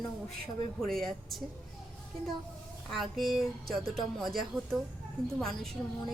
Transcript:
উৎসবে ভরে যাচ্ছে। কিন্তু আগে যতটা মজা হতো, কিন্তু মানুষের মনে।